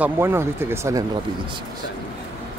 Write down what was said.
Están buenos, viste que salen rapidísimos.